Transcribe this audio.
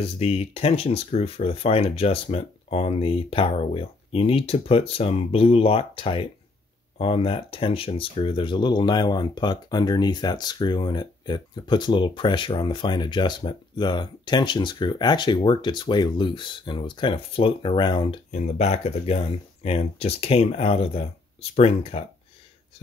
Is the tension screw for the fine adjustment on the Powerwheel. You need to put some blue Loctite on that tension screw. There's a little nylon puck underneath that screw, and it puts a little pressure on the fine adjustment. The tension screw actually worked its way loose and was kind of floating around in the back of the gun and just came out of the spring cup.